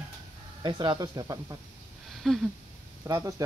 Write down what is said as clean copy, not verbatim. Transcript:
100 dapat 4. 100.